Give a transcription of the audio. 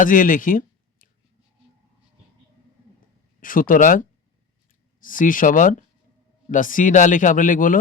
সাজিয়ে লিখি। সুতরাং সি সমান, না, সি না লিখে আমরা লিখব হলো।